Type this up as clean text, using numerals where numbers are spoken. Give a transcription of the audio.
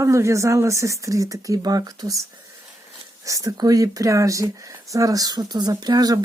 В'язала сестрі такий бактус з такої пряжі. Зараз що то за пряжа?